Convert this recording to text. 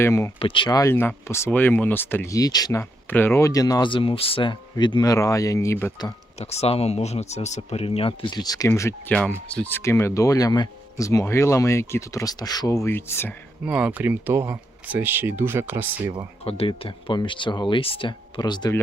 Печальна, по-своєму ностальгічна. В природі на зиму все відмирає нібито. Так само можна це все порівняти з людським життям, з людськими долями, з могилами, які тут розташовуються. Ну а окрім того, це ще й дуже красиво ходити поміж цього листя, пороздивлятися.